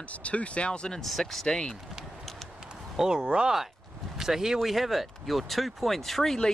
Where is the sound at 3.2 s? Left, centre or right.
Right.